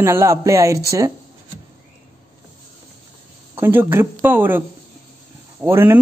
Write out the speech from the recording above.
நல்லா அப்ளை ஆயிடுச்சு. கொஞ்சம் க்ரிப்பாக ஒரு நிமிஷம்.